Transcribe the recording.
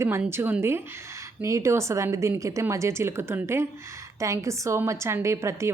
మంచిగా ఉంది, నీట్గా వస్తుందండి దీనికైతే మజ్జిగ చిలుకుతుంటే. Thank you so much అండి ప్రతి.